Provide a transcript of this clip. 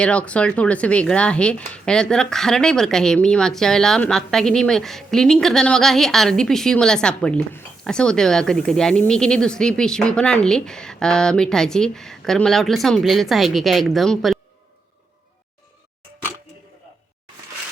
Rock salt थोडंसं वेगळं आहे, याला जरा खारट आहे बरं का हे. मी मागच्या वेळेला आत्ता की नाही क्लिनिंग करताना बघा हे अर्धी पिशवी मला सापडली. असं होतं बघा कधी कधी. आणि मी की नाही दुसरी पिशवी पण आणली मिठाची, कारण मला वाटलं संपलेलंच आहे की काय एकदम, पण.